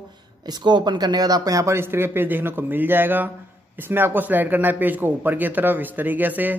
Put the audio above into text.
इसको ओपन करने के बाद आपको यहाँ पर इस तरीके पेज देखने को मिल जाएगा। इसमें आपको स्लाइड करना है पेज को ऊपर की तरफ इस तरीके से।